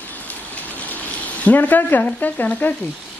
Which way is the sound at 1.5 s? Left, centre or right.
Left.